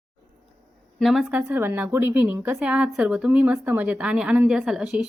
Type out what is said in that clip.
नमस्कार सर्वांना, good evening. कसे आहात सर्व तुम्ही? मस्त, मजेत आणि आनंदी असाल अशी.